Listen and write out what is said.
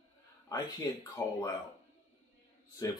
I can't call out San